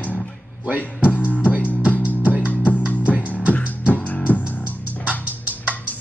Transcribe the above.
Wait, wait, wait, wait.